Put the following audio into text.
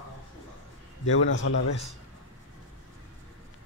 De una sola vez.